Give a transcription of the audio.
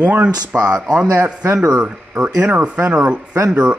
Worn spot on that fender or inner fender